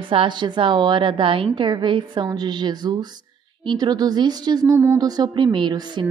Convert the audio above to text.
Começastes a hora da intervenção de Jesus, introduzistes no mundo seu primeiro sinal.